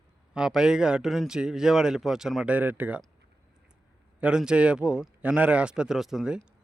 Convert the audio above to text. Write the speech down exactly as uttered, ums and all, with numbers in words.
ఆ పైగా అటు నుంచి విజయవాడ వెళ్ళిపోవచ్చు అనమాట డైరెక్ట్గా. ఎడం చేయపు ఎన్ఆర్ఐ ఆసుపత్రి వస్తుంది.